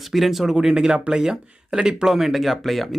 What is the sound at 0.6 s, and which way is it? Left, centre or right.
Speech, right.